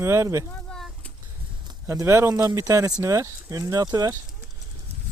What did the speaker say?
Ver bir. Baba. Hadi ver ondan bir tanesini ver. Önüne atıver.